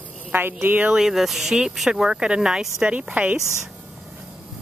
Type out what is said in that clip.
Ideally, the sheep should work at a nice steady pace.